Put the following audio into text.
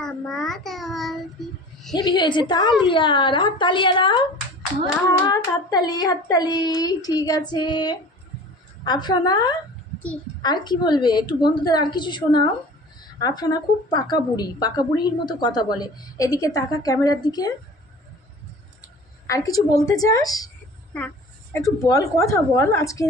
Heavy হয়েছে। তালিয়া, রাহাত তালিয়া দাও। রাহাত হাততালি, হাততালি। ঠিক আছে। আফরানা কি আর কি বলবে? একটু বন্ধুদের আর কিছু শোনাও। আফরানা খুব পাকা বুড়ি, পাকা বুড়ির মতো কথা বলে। এদিকে তাকা, ক্যামেরার দিকে। আর কিছু বলতে চাস? না। একটু বল, কথা বল আজকে।